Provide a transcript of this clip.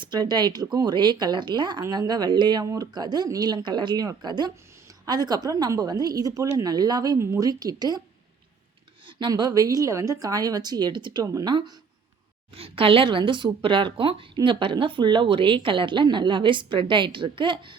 Spread ஆகிட்ருக்கும் ஒரே கலரில். அங்கங்கே வெள்ளையாகவும் இருக்காது, நீலம் கலர்லேயும் இருக்காது. அதுக்கப்புறம் நம்ம வந்து இது போல் நல்லாவே முறுக்கிட்டு நம்ம வெயிலில் வந்து காய வச்சு எடுத்துட்டோம்னா கலர் வந்து சூப்பராக இருக்கும். இங்கே பாருங்கள், ஃபுல்லாக ஒரே கலரில் நல்லாவே ஸ்ப்ரெட் ஆகிட்டுருக்கு.